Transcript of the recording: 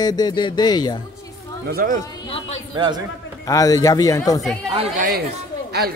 De ella? ¿No sabes? Vea, sí. Ah, ya había entonces. Alga es. Alga.